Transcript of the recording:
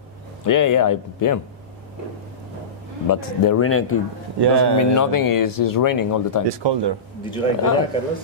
Yeah, yeah. But the rain doesn't mean nothing. It's raining all the time. It's colder. Did you like Villa, Carlos?